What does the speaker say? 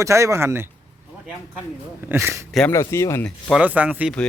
ใช้บางหันนี่ เอามาแถมคันนี่เลย แถมแล้วซีบางหันนี่พอเราสั่งซีผืน